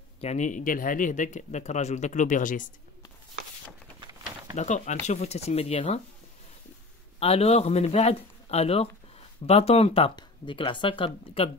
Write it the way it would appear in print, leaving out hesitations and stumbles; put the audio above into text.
يعني قالها ليه داك الرجل، داك l'aubergiste، d'accord. غنشوفوا التتمة ديالها. Alors من بعد، alors bâton tape، ديك العصا.